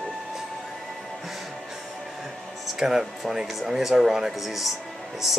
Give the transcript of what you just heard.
It's kind of funny because, I mean, it's ironic because he's his